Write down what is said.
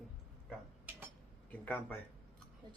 ກ້າມ กินก้ามไป